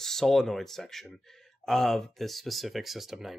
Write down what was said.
Solenoid section of this specific System9